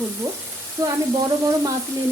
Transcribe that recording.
করব। তো আমি বড় বড় মাছ নিয়ে।